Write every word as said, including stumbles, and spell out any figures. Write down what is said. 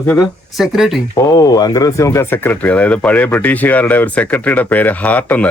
Secretary. ഓ, അംഗ്രേസിയോं का secretary, അതായത് പഴയ ബ്രിട്ടീഷുകാരുടെ ഒരു സെക്രട്ടറിയുടെ പേര് ഹാർട്ട് എന്ന്.